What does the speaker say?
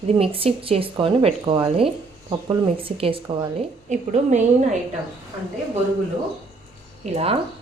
ఇది మిక్సీకి చేసుకొని పెట్టుకోవాలి. పప్పులు మిక్సీకి వేసుకోవాలి. ఇప్పుడు మెయిన్ ఐటమ్ అంటే బొరుగులు. ఇలా.